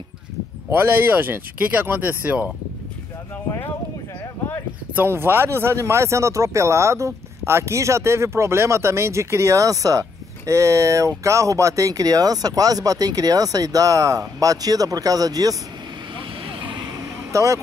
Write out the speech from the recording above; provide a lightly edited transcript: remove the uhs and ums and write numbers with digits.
Olha aí, ó, gente, o que que aconteceu, ó. Já não é um, já é vários. São vários animais sendo atropelados. Aqui já teve problema também de criança, o carro bater em criança, quase bater em criança e dar batida por causa disso. Então é